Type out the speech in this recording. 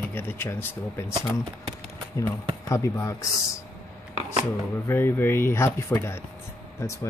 I get a chance to open some, you know, hobby box. So we're very, very happy for that. That's why.